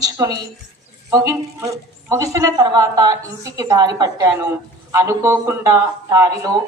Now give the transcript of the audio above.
ముగిసిన తర్వాత ఇంటికి దారి పట్టాను. అనుకోకుండా దారిలో.